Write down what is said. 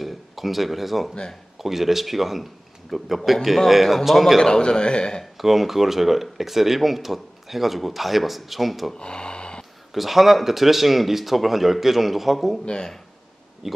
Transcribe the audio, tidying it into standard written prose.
검색을 해서 거기 이제 레시피가 한 몇백 개, 한 1,000개 나오잖아요. 예. 그러면 그거를 저희가 엑셀 1번부터 해가지고 다 해봤어요. 처음부터. 그래서 하나, 그러니까 드레싱 list up을 한 10개 정도 하고.